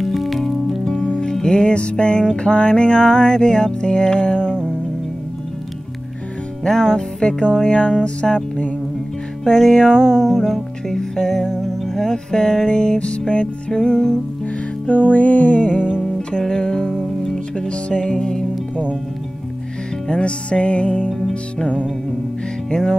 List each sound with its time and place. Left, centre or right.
0.0 s music: centre
0.8 s music: left
4.4 s music: right
7.0 s music: left
8.2 s music: centre
9.8 s music: centre
14.4 s music: left
15.7 s music: right
16.2 s music: left
16.4 s music: centre
17.6 s music: left
18.0 s music: centre
20.1 s music: left
22.7 s music: centre